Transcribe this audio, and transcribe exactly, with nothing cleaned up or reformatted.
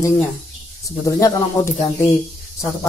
Sebetulnya kalau mau diganti satu.